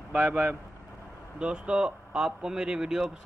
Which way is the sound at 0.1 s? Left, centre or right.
Centre.